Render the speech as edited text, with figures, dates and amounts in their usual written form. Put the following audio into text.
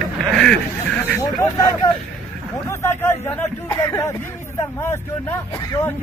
མོ་ཊར་སའི་ཀལ་ཡང་ན་ཊུ་ཝི་ལར་ཀ་མི་གཉིས་སང་མ་སྐྱོད་ན་དེ་བ།